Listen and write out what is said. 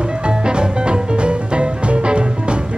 (no speech)